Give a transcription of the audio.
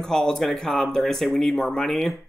Call is going to come. They're going to say, we need more money.